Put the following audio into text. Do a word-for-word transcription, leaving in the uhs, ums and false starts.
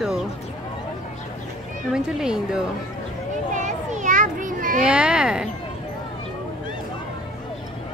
É muito lindo. Se abre, né? É.